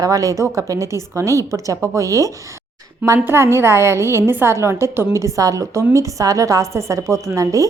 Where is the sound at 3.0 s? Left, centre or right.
Right.